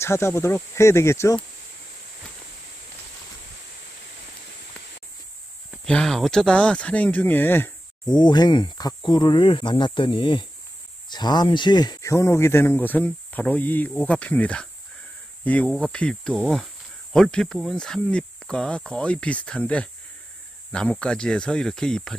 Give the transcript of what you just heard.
찾아보도록 해야 되겠죠? 야, 어쩌다 산행 중에 오행 각구를 만났더니 잠시 현혹이 되는 것은 바로 이 오가피입니다. 이 오가피 잎도 얼핏 보면 삼잎과 거의 비슷한데 나뭇가지에서 이렇게 이파리.